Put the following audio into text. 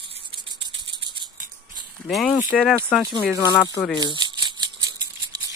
Bem interessante mesmo a natureza.